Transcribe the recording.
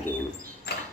Game.